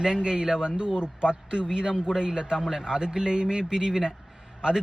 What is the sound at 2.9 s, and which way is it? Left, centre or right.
A man's voice, right.